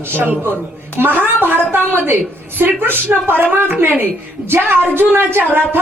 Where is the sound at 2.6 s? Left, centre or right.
Right.